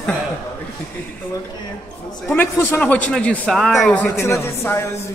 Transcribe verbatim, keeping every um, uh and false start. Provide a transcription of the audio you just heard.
Como é que funciona a rotina de ensaios, entendeu? Então, a rotina de ensaios.